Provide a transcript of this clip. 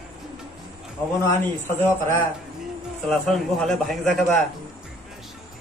Obono ani sajwk okra, chwla saroni bupha le bahai wngjakha ba.